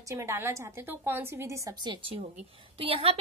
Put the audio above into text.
बच्चे में डालना चाहते हैं तो कौन सी विधि सबसे अच्छी होगी। तो यहाँ पे।